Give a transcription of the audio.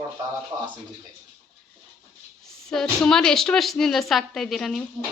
ತಾಲೂಕು, ಹಾಸನ ಜಿಲ್ಲೆ. ಸರ್, ಸುಮಾರು ಎಷ್ಟು ವರ್ಷದಿಂದ ಸಾಕ್ತಾ ಇದ್ದೀರಾ ನೀವು?